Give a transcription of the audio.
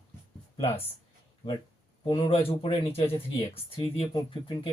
Plus, এবার 15 আছে উপরে, নিচে আছে three x. Three দিয়ে 15কে।